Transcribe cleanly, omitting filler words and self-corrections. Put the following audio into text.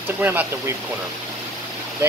Instagram @thereefcorner.